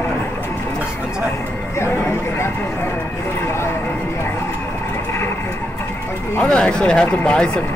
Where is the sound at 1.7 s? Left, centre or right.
Left.